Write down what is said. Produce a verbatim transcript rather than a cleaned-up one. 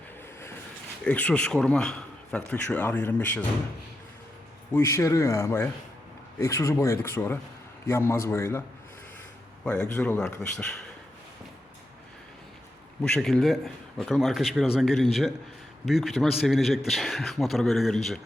Egzoz koruma taktık, şu R yirmi beş yazılı. Bu işe yarıyor yani baya. Egzozu boyadık sonra. Yanmaz boyayla. Baya güzel oldu arkadaşlar. Bu şekilde bakalım, arkadaş birazdan gelince büyük ihtimal sevinecektir motoru böyle görünce.